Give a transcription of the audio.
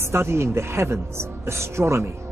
Studying the heavens, astronomy.